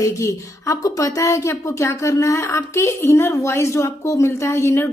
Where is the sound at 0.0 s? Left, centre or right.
Left.